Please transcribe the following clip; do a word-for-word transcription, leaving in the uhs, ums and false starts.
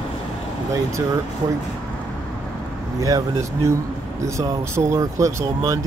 Relating to earthquake. We having this new this um, solar eclipse on Monday.